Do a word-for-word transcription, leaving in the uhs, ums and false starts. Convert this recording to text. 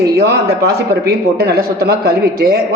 அந்த பாசிப்பருப்பையும் போட்டு நல்லா சுத்தமாக கழுவிட்டு.